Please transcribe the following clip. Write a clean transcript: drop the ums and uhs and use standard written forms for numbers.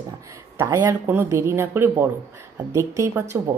না। তাই আর কোনো দেরি না করে বরফ, আর দেখতেই পাচ্ছ।